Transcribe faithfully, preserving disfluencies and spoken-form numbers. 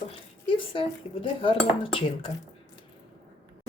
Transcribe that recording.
І все, і буде гарна начинка.